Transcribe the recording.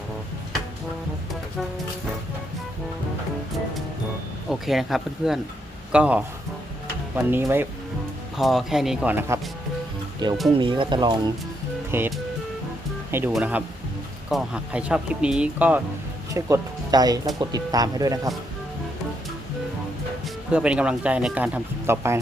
โอเคนะครับเพื่อนๆ ก็ วันนี้ไว้ พอแค่นี้ก่อนนะครับ เดี๋ยวพรุ่งนี้ก็จะลอง test ให้ดูนะครับ ก็หากใครชอบคลิปนี้ก็ช่วยกดใจและกดติดตามให้ด้วยนะครับ เพื่อเป็นกำลังใจในการทำคลิปต่อไป